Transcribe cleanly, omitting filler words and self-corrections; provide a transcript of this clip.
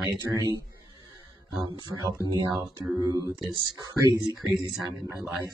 My attorney for helping me out through this crazy, crazy time in my life.